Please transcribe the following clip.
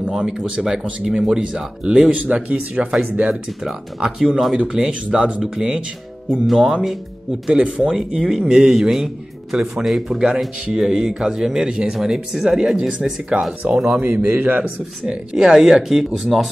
Nome que você vai conseguir memorizar. Leu isso daqui, você já faz ideia do que se trata. Aqui o nome do cliente, os dados do cliente, o nome, o telefone e o e-mail, hein? Telefone aí por garantia aí, em caso de emergência, mas nem precisaria disso nesse caso. Só o nome e e-mail já era o suficiente. E aí aqui os nossos